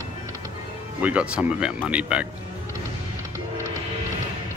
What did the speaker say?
We got some of our money back.